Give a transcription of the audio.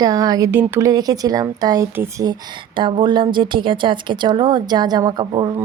আগের দিন তুলে রেখেছিলাম, তাই তিসি তা বললাম যে ঠিক আছে আজকে চলো, যা জামা কাপড়।